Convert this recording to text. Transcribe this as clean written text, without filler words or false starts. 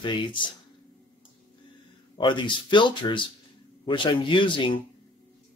Are these filters which I'm using.